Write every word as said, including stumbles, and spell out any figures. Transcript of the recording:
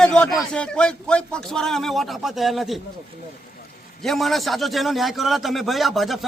જ વોટ મળશે. કોઈ કોઈ પક્ષવાળાને અમે વોટ આપવા તૈયાર નથી. જે માણસ સાચો છે એનો ન્યાય કરો તમે ભાઈ. આ ભાજપ.